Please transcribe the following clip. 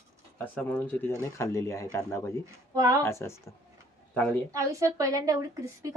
असं म्हणून क्षितिजाने खाल्लेली आहे कांदा भजी. वाव. असं असतं. चांगली आहे. आयुष्यात पहिल्यांदा एवढी क्रिस्पी.